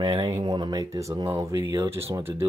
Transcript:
Man, I ain't want to make this a long video. Just wanted to do